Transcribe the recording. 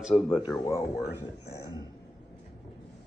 But they're well worth it, man.